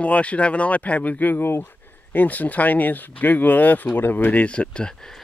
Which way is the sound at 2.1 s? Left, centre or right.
Left.